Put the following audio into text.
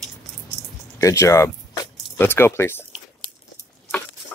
Good job. Let's go, please.